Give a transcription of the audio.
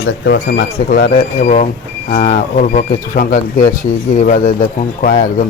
দেখতে পাচ্ছেন মাক্সি কালারের এবং অল্প কিছু সংখ্যক দেশি গিরিবাজে দেখুন কয়েকজন।